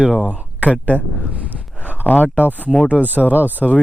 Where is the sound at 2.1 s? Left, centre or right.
Left.